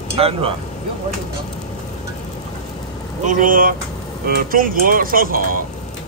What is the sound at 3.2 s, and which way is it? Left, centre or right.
Speech, right.